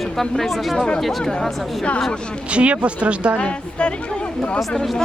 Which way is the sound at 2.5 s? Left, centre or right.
Right.